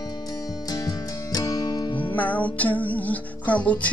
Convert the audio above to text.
Mountains crumble.